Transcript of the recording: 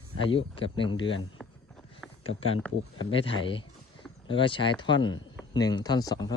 อายุเกือบ1 เดือน กับการปลูกแบบไม่ไถ แล้วก็ใช้ท่อน 1 ท่อน 2 ท่อน